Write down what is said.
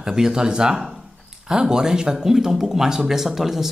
Acabei de atualizar. Agora a gente vai comentar um pouco mais sobre essa atualização.